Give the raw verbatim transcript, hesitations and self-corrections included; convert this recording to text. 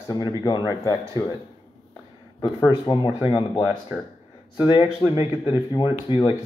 I'm gonna be going right back to it. But first, one more thing on the blaster. So they actually make it that if you want it to be like